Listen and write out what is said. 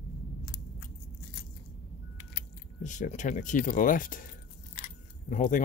Just gonna turn the key to the left, and the whole thing